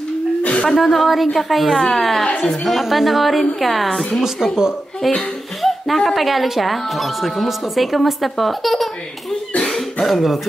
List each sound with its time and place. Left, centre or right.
0.4 s a sound: left
0.7 s speech: centre
2.3 s a woman's voice: centre
2.6 s speech: centre
5.0 s speech: centre
5.6 s a sound: centre
6.1 s speech: centre
9.7 s cough: centre